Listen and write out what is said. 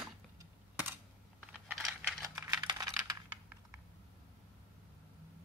(no speech)